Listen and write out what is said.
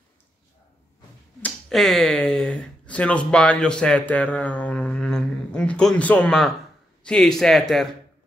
E se non sbaglio Setter, insomma, sì, Setter.